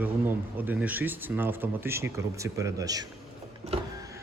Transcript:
Двигуном 1.6 на автоматичній коробці передач.